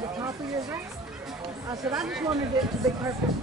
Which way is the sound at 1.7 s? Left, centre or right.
Centre.